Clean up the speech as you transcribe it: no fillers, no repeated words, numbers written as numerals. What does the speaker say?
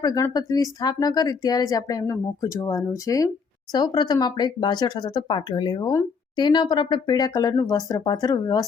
આપણે ગણપતિની સ્થાપના કરી ત્યારે જ આપણે એમનું મુખ જોવાનું છે. સૌ પ્રથમ આપણે એક બાજોઠ અથવા તો પાટલો લેવો. તેના પર આપણે પીળા કલરનું વસ્ત્ર પાથરવું.